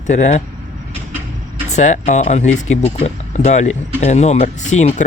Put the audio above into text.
CA англійські букви. Далі номер 7.